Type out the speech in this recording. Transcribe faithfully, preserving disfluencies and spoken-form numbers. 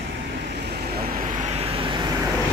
(no speech)